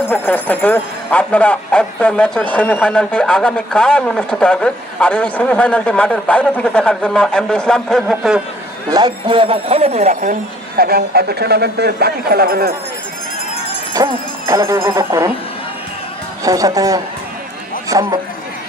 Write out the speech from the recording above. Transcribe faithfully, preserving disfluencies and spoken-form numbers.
Facebook page থেকে আপনারা অর্ধ ম্যাচের সেমিফাইনালটি আগামীকাল অনুষ্ঠিত হবে। আর এই সেমিফাইনালটি মাঠের বাইরে থেকে দেখার জন্য এমডি ইসলাম ফেসবুকে লাইক দিয়ে এবং ফলো দিয়ে রাখুন এবং টুর্নামেন্টের বাকি খেলাগুলো ফুল খেলাটি উপভোগ করুন। সেই সাথে সম্ভব।